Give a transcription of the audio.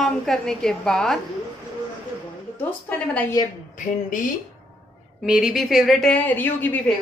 काम करने के बाद दोस्तों मैंने बनाई है भिंडी, मेरी भी फेवरेट है, रियो की भी फेवरेट।